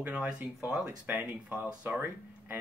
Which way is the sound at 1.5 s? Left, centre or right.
Centre.